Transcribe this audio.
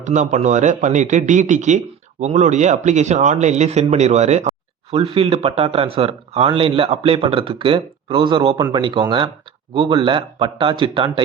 மட்டும்தான் பண்ணுவார். பண்ணிவிட்டு டிடிக்கு உங்களுடைய அப்ளிகேஷன் ஆன்லைன்லேயே சென்ட் பண்ணிடுவார். ஃபுல்ஃபில்டு பட்டா ட்ரான்ஸ்ஃபர் ஆன்லைனில் அப்ளை பண்ணுறதுக்கு ப்ரௌசர் ஓப்பன் பண்ணிக்கோங்க. கூகுளில் பட்டா சிட்டான்.